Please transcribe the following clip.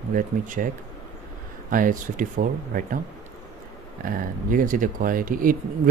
Let me check. It's 54 right now, and you can see the quality. It